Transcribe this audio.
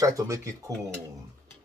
Try to make it cool.